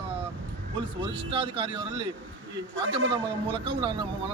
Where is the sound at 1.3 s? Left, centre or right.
Centre.